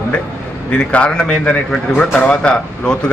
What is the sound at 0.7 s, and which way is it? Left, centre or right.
A man's voice, centre.